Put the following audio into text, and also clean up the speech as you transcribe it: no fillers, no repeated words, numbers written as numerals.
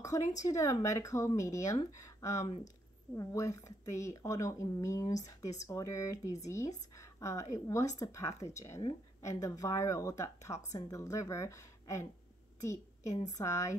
According to the medical medium, with the autoimmune disorder disease, it was the pathogen and the viral that toxin the liver and deep inside.